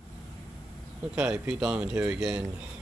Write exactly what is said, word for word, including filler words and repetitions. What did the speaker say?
Okay, Pete Diamond here again.